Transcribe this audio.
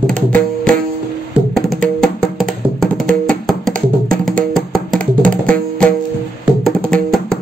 (no speech)